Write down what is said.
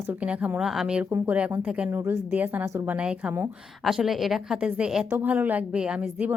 কিনা খামো না, আমি এরকম করে এখন থেকে নুডলস দিয়ে চানাচুর বানাই খামো। আসলে এটা খাতে যে এত ভালো লাগবে আমি জীবন।